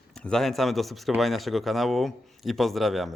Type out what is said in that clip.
Zachęcamy do subskrybowania naszego kanału i pozdrawiamy.